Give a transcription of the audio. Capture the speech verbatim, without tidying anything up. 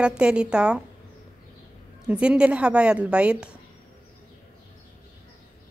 الثالثة نزيد ندير لها بياض البيض.